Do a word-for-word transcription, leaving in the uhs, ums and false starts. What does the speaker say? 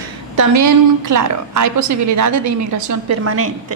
También, claro, hay posibilidades de inmigración permanente.